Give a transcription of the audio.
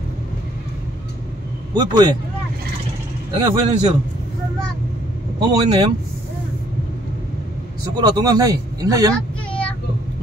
Pui pui. Enge vawiin in zir? Homework in nei em? Sikul ah tunge hlei? In hlei em?